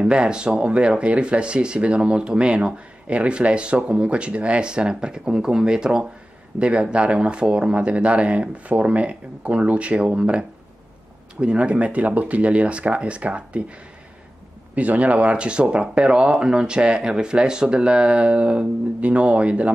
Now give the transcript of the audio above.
Inverso, ovvero che i riflessi si vedono molto meno e il riflesso comunque ci deve essere, perché comunque un vetro deve dare una forma, deve dare forme con luci e ombre. Quindi non è che metti la bottiglia lì e scatti, bisogna lavorarci sopra, però non c'è il riflesso di noi, della